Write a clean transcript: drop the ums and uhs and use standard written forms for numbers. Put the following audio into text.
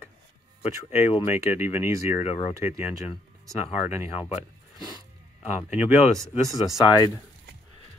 Which A will make it even easier to rotate the engine. It's not hard anyhow, but and you'll be able to, this is a side.